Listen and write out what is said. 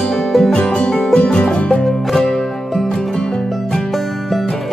(no speech)